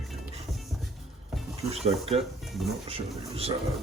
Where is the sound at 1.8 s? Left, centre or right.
Centre.